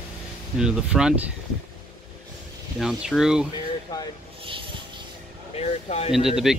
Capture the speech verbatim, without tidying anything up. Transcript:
Into the front, down through, into the big